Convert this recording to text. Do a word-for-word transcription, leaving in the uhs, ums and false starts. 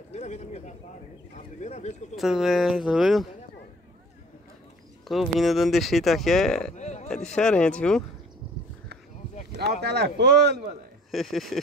Tu é doido. Covina dando defeito aqui é, é diferente, viu? Dá o telefone, mano.